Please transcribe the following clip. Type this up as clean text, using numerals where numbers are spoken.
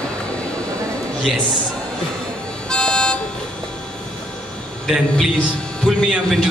Yes. Then please pull me up into